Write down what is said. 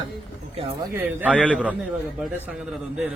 Okay, ಅವಾಗ ಹೇಳ್ದೆ. ಹೇಳಿ bro. ಅದನ್ನೇ ಇವಾಗ ಬರ್ಡೇ ಸಾಂಗ್ ಅಂದ್ರೆ ಅದೊಂದೇ.